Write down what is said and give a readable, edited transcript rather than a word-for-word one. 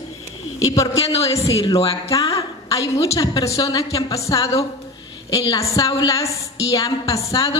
Y por qué no decirlo, acá hay muchas personas que han pasado en las aulas y han pasado.